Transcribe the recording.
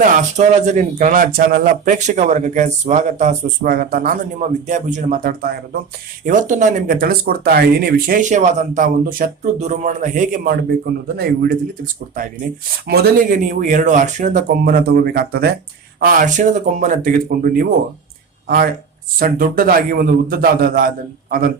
Astrologer ಇನ್ Kannada channel ಪ್ರೇಕ್ಷಕ ವರ್ಗಕ್ಕೆ ಸ್ವಾಗತ ಸುಸ್ವಾಗತ. ನಾನು ನಿಮ್ಮ ವಿದ್ಯಾಭೂಷಣ್ ಮಾತಾಡ್ತಾ ಇರೋದು. ಇವತ್ತು ನಾನು ನಿಮ್ಗೆ ತಿಳಿಸ್ಕೊಡ್ತಾ ಇದ್ದೀನಿ ವಿಶೇಷವಾದಂತಹ ಒಂದು ಶತ್ರು ದುರ್ಮರಣ ಹೇಗೆ ಮಾಡಬೇಕು ಅನ್ನೋದನ್ನ ಈ ವಿಡಿಯೋದಲ್ಲಿ ತಿಳಿಸ್ಕೊಡ್ತಾ ಇದ್ದೀನಿ. ಮೊದಲಿಗೆ ನೀವು ಎರಡು ಅರಿಶಿಣದ ಕೊಂಬನ್ನ ತಗೋಬೇಕಾಗ್ತದೆ. ಆ ಅರಿಶಿಣದ ಕೊಂಬನ್ನ ತೆಗೆದುಕೊಂಡು ನೀವು ಆ ದೊಡ್ಡದಾಗಿ ಒಂದು ಉದ್ದದಾದ ಆದಂತ.